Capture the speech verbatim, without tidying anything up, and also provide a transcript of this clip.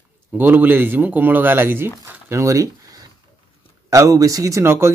ଗୋଲ ବୁଲେଇ ଦେଇଛି ମୁଁ, କୋମଳ ଘା ଲାଗିଛି। ତେଣୁକରି ଆଉ ବେଶୀ କିଛି ନ କହି।